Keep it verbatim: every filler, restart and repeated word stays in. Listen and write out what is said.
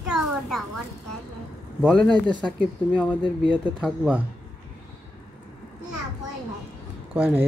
বলে নাই যে সাকিব তুমি আমাদের বিয়েতে থাকবা? কয় নাই।